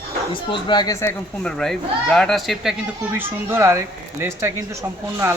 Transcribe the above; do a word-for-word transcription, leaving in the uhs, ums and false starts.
Sports bra গেছে, এখন ফোমের ব্রা। এই ব্রাটার শেপটা কিন্তু খুবই সুন্দর আর লেসটা কিন্তু সম্পূর্ণ।